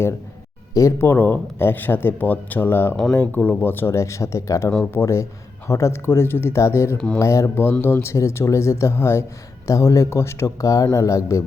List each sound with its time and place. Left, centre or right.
0.7 s speech: left
2.9 s speech: centre
3.2 s speech: centre; by 11.4 s left